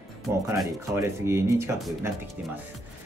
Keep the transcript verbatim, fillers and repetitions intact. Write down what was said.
もうかなり買われすぎに近くなってきています。